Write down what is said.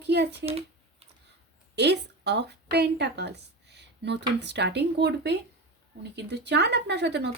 কি আছে? S of pentacles, নতুন স্টার্টিং করবে। উনি কিন্তু চান আপনার সাথে নতুন।